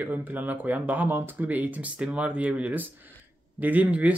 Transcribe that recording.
Ön plana koyan daha mantıklı bir eğitim sistemi var diyebiliriz. Dediğim gibi.